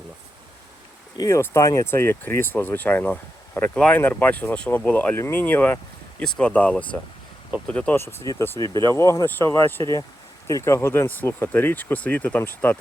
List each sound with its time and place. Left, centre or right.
1.3 s speech: left
6.2 s speech: centre
6.5 s speech: centre
7.9 s speech: left
8.6 s speech: left